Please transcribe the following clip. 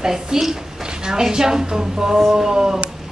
Specchi. È un E c'è un po'.